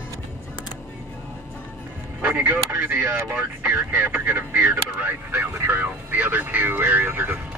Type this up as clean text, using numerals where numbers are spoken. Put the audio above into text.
When you go through the large deer camp, you're going to veer to the right and stay on the trail. The other two areas are just